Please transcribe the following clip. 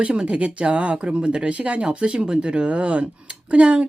보시면 되겠죠. 그런 분들은, 시간이 없으신 분들은 그냥.